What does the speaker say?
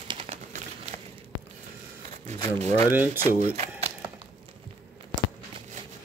Jump right into it.